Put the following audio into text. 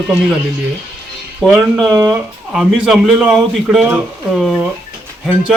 कमी झालेली आहे. पण आम्ही जमलेलो आहोत इकडं ह्यांच्या.